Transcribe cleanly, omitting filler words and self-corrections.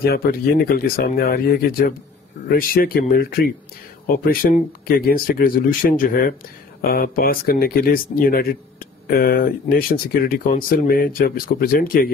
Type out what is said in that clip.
यहाँ पर ये निकल के सामने आ रही है कि जब रशिया के मिलिट्री ऑपरेशन के अगेंस्ट एक रेजोल्यूशन जो है पास करने के लिए United nation security council में जब इसको प्रेजेंट किया गया।